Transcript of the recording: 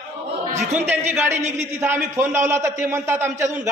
जिथून त्यांची गाडी निघली तिथं आम्ही फोन लावला तर ते म्हणतात आमच्यातून.